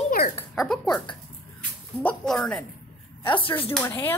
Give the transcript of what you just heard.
Work, our book work, book learning. Esther's doing hand.